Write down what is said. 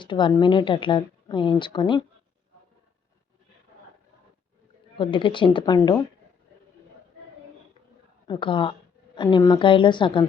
1 minute అట్లా వేయించుకొని కొద్దిగా చింతపండు, ఒక నిమ్మకాయలో సగం.